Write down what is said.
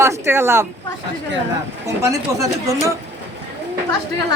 5 টাকা লাভ। কোম্পানি প্রচারের জন্য। 5 টাকা।